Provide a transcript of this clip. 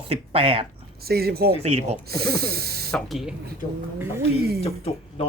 18 46 46 สองกี จุกจุกโดน